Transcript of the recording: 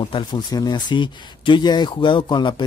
Tal funcione así. Yo ya he jugado con la